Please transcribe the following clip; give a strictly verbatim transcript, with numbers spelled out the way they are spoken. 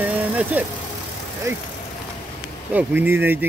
And that's it. Okay. So if we need anything